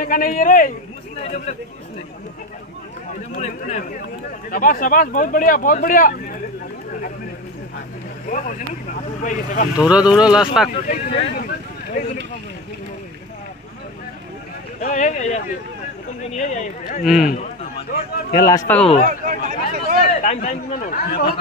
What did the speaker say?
का नहीं है रे। शाबाश शाबाश, बहुत बढ़िया बहुत बढ़िया। দৌড়া দৌড়া, লাস্ট পাক। এই লাষ্ট পাক হ'ব। টাইম কিমান হ'ল?